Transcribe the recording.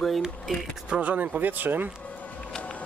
I z prążonym powietrzem.